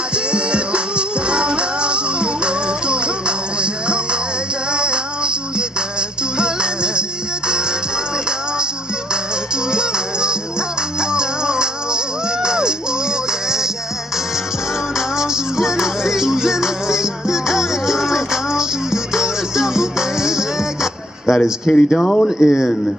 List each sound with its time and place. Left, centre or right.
0.1 s music: right
9.7 s music: right
15.0 s music: centre
21.3 s speech: left